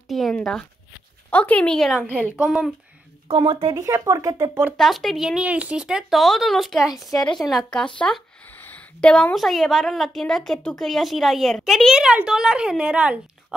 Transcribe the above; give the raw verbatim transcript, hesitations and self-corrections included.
Tienda. Ok, Miguel Ángel, como, como te dije, porque te portaste bien y hiciste todos los quehaceres en la casa, te vamos a llevar a la tienda que tú querías ir ayer. Quería ir al Dólar General.